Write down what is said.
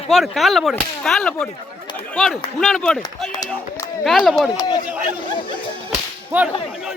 போடு, காலில் போடு, காலில் போடு, போடு, முன்னாடி போடு, காலில் போடு, போடு.